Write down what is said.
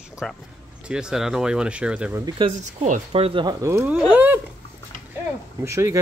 Crap. Tia said, I don't know why you want to share with everyone. Because it's cool. It's part of the... Ooh. Let me show you guys.